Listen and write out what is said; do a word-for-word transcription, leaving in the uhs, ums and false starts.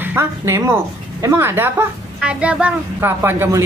Hah? Nemo? Emang ada apa? Ada, Bang. Kapan kamu lihat?